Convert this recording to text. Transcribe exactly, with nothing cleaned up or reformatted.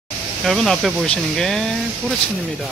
여러분, 앞에 보이시는 게 꾸르친입니다.